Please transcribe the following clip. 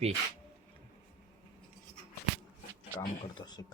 કામ કરતો છે.